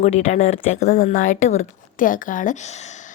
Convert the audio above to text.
കൂടിയിട്ടാണ് വൃത്തിയാക്കുന്നത്. നന്നായിട്ട് വൃത്തിയാക്കുകയാണ്.